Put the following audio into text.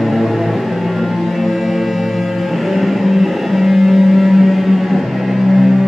(no speech)